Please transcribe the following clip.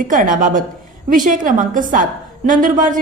करण्याबाबत. विषय क्रमांक 7, नंदुरबार.